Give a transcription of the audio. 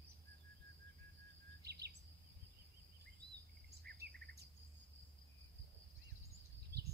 (no speech)